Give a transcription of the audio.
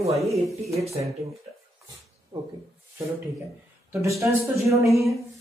हुआ ये 88 centimetre. Okay चलो ठीक है, तो डिस्टेंस तो जीरो नहीं है।